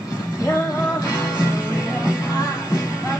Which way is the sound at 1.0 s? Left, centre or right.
Left.